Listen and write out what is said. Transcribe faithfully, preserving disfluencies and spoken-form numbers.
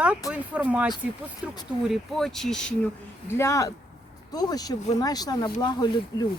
По інформації, по структурі, по очищенню, для того, щоб вона йшла на благо лю- людям.